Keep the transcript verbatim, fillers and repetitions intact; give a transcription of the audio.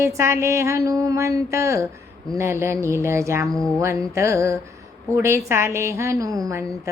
चाले हनुमंत, नल नील जामुवंत, पुढे चाले हनुमंत.